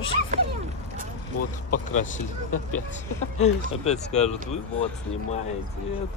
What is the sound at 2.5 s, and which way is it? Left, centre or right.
Speech, left.